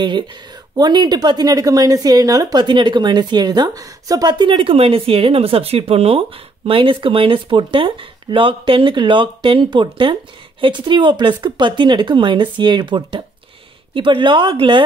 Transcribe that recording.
7. 1 into 10 அடுக்கு minus 7னாலும் 10 அடுக்கு minus 7 தான். ஸோ 10 அடுக்கு மைனஸ் 7 நம்ம சப்ஸ்டியூட் பண்ணுவோம். மைனஸ்க்கு மைனஸ் போட்டேன், லாக் 10க்கு லாக் 10 போட்டேன், H3O ப்ளஸ்க்கு 10 அடுக்கு மைனஸ் 7 போட்டேன். இப்போ லாக்ல